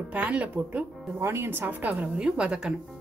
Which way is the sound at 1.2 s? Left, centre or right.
Right.